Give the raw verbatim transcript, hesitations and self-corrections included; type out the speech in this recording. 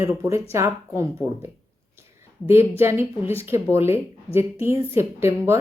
ওপরে চাপ কম পড়বে। দেবযানী পুলিশকে বলে যে তিন সেপ্টেম্বর।